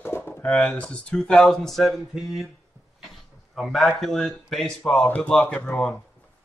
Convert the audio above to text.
All right, this is 2017 Immaculate Baseball. Good luck, everyone.